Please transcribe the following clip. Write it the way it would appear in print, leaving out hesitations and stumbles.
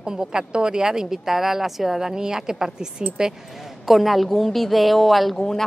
Convocatoria de invitar a la ciudadanía que participe con algún video, alguna